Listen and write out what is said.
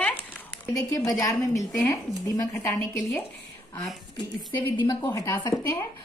देखिए बाजार में मिलते हैं दीमक हटाने के लिए, आप इससे भी दीमक को हटा सकते हैं।